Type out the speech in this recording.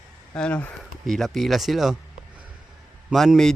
Ano, pila-pila sila oh. Man-made.